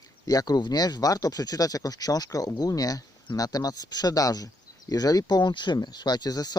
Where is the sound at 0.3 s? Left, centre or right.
Left.